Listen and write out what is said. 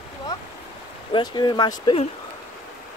What? Rescuing my spoon.